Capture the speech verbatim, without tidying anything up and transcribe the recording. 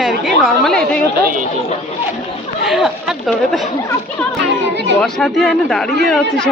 আর কি নর্মালি এটাই কথা। আর দৌড়ে বসা দিয়ে এনে দাঁড়িয়ে আছি।